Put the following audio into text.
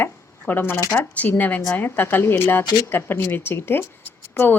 குடமிளகா, சின்ன வெங்காயம், தக்காளி எல்லாத்தையும் கட் பண்ணி வச்சுக்கிட்டு இப்போ.